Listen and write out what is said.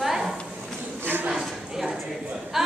What? Yeah.